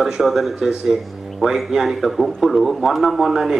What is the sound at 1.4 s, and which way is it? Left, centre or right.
A man's voice, centre.